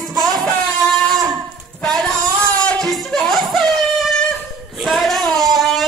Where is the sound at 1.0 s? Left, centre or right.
Right.